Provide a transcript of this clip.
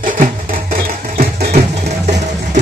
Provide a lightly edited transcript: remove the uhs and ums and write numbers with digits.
(no speech)